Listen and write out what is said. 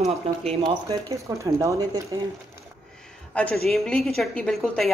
हम अपना flame of करके इसको ठंडा होने देते हैं। अच्छा जी, इमली की चटनी बिल्कुल तैयार।